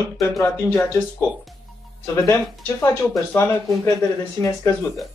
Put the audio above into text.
Pentru a atinge acest scop. Să vedem ce face o persoană cu încredere de sine scăzută.